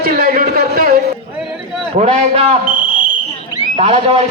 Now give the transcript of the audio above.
लूट करतोय. पुन्हा एकदा टाळाच्या.